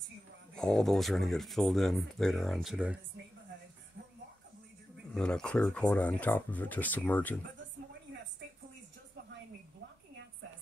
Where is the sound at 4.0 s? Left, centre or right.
Right.